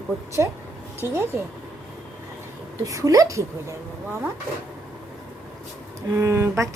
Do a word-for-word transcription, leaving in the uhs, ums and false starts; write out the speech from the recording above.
করছে, ঠিক আছে? একটু শুলে ঠিক হয়ে যাবে বাবা আমার। বাচ্চা।